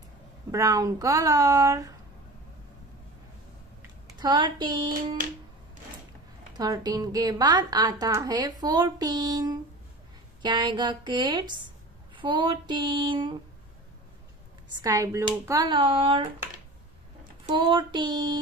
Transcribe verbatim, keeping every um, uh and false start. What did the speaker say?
Brown colour. Thirteen. Thirteen के बाद आता है फोर्टीन। क्या आएगा kids? Fourteen. Sky blue colour. Fourteen.